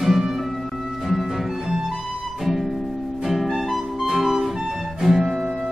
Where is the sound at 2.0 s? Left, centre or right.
Centre.